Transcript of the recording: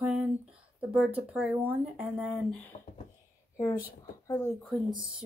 Quinn, the Birds of Prey one, and then here's Harley Quinn's.